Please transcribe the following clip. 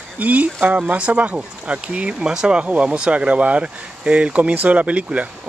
Y más abajo, aquí más abajo vamos a grabar el comienzo de la película.